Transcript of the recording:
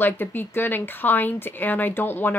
Like to be good and kind, and I don't want to